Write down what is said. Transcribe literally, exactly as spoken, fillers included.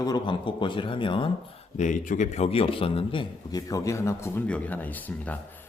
방폭 거실 하면 네, 이쪽에 벽이 없었는데 여기 벽이 하나, 구분 벽이 하나 있습니다.